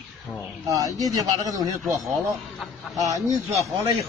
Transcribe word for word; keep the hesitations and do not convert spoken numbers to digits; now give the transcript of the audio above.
哦。啊，你得把这个东西做好了，啊，你做好了以后。